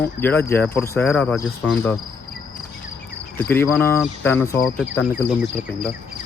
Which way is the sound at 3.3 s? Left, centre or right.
Centre.